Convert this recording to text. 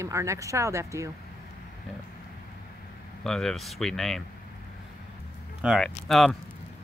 Our next child after you. Yeah. As long as they have a sweet name. All right.